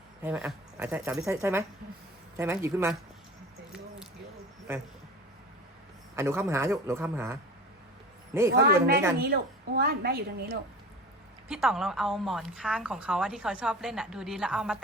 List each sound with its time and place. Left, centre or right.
0.2 s speech: centre
6.1 s speech: centre
9.1 s a woman's voice: right
11.4 s a woman's voice: centre